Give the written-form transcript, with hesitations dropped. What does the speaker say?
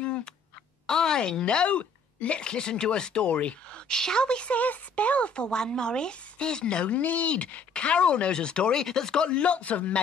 I know. Let's listen to a story. Shall we say a spell for one, Maurice? There's no need. Carol knows a story that's got lots of magic.